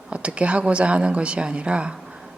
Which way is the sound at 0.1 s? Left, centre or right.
Right.